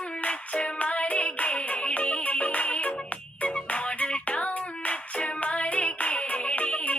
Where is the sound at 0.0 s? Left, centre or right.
Left.